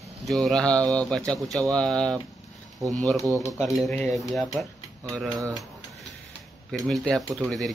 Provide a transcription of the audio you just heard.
जो रहा बचा कुचा हुआ होमवर्क वो कर ले रहे हैं अभी यहाँ पर। और फिर मिलते हैं आपको थोड़ी देर।